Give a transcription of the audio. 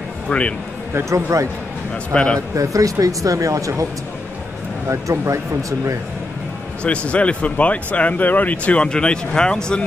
Brilliant. They're drum brake. That's better. They're 3-speed Sturmey Archer hooked, drum brake front and rear. So this is Elephant Bikes, and they're only £280, and